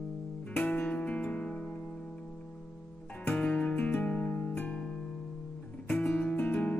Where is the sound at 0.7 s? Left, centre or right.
Centre.